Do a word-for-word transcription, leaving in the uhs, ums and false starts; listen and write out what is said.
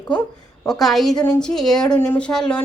ఒక ఐదు నుంచి ఏడు నిమిషాల్లోనే.